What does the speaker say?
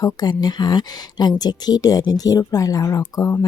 เข้ากันนะคะ หลังจากที่เดือดเป็นที่เรียบร้อยแล้วเราก็มา